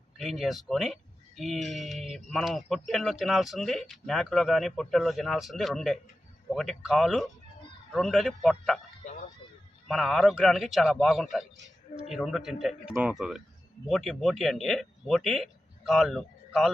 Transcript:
Clean చేసుకొని ఈ మనం పొట్టేల్లో తినాల్సింది, మేకలో కానీ పొట్టేల్లో తినాల్సింది రెండే. ఒకటి కాలు, రెండోది పొట్ట. మన ఆరోగ్యానికి చాలా బాగుంటుంది ఈ రెండు తింటే. అర్థమవుతుంది. బోటి బోటి అండి, బోటి కాళ్ళు. కాళ్ళు.